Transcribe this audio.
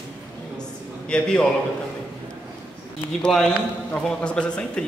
E é bióloga também. E Diblaim, nós vamos nossa apresentação em trio.